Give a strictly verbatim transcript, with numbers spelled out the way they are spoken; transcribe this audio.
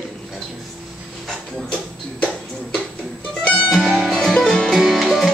A little faster. One, two, one, two.